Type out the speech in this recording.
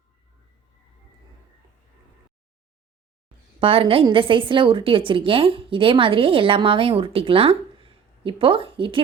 பாருங்கள், இந்த சைஸில் உருட்டி வச்சுருக்கேன். இதே மாதிரியே எல்லா மாவையும் உருட்டிக்கலாம். இப்போது இட்லி.